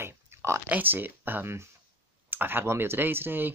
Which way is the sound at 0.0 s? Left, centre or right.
Right.